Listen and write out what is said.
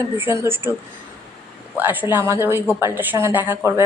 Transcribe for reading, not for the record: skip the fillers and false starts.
ভীষণ দুষ্টু। আসলে আমাদের ওই গোপালটার সঙ্গে দেখা করবে।